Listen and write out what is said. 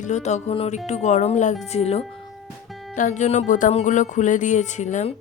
তখন ওর একটু গরম লাগছিল, তার জন্য বোতামগুলো খুলে দিয়েছিলাম।